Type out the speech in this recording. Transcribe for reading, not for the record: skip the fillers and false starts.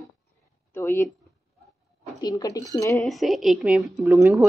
तो ये 3 कटिंग्स में से एक में ब्लूमिंग हो।